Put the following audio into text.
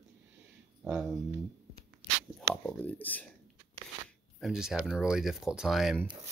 Hop over these. I'm just having a really difficult time.